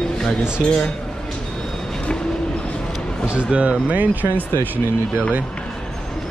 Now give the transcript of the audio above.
Bag is here. This is the main train station in New Delhi.